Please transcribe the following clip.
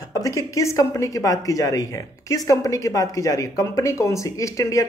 अब देखिए किस कंपनी की बात की जा रही है, किस कंपनी की बात की जा रही है, कंपनी कौन सी, ईस्ट इंडिया।